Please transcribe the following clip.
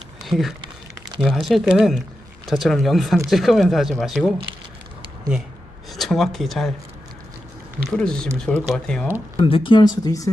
이거 하실 때는 저처럼 영상 찍으면서 하지 마시고, 예, 정확히 잘 뿌려주시면 좋을 것 같아요. 좀 느끼할 수도 있으니까.